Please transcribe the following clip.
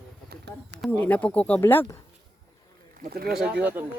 Hindi na po ko ka-vlog. Matagla sa diwatan.